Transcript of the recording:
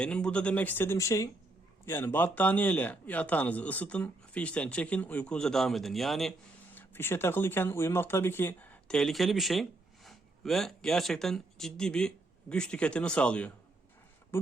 Benim burada demek istediğim şey, yani battaniye ile yatağınızı ısıtın, fişten çekin, uykunuza devam edin. Yani fişe takılıyken uyumak tabii ki tehlikeli bir şey ve gerçekten ciddi bir güç tüketimi sağlıyor.